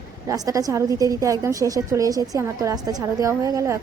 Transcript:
রাস্তাটা ঝাড়ু দিতে দিতে একদম শেষে চলে এসেছি। আমার তো রাস্তা ঝাড়ু দেওয়া হয়ে গেল।